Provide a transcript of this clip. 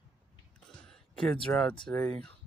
Kids are out today.